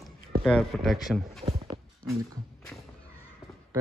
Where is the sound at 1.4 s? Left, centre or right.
Centre.